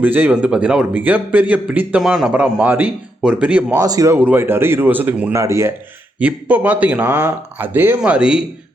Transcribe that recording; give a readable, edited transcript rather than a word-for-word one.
விஜய் வந்து பார்த்தீங்கன்னா ஒரு மிகப்பெரிய பிடித்தமான நபராக மாறி ஒரு பெரிய மாஸ் ஹீரோ உருவாயிட்டார் 20 வருஷத்துக்கு முன்னாடியே. இப்போ பார்த்தீங்கன்னா அதே மாதிரி.